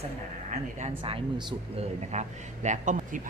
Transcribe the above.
นาในด้านซ้ายมือสุดเลยนะครับ และก็มาที่